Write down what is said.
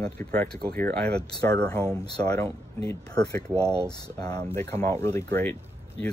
Let's be practical here. I have a starter home, so I don't need perfect walls. They come out really great.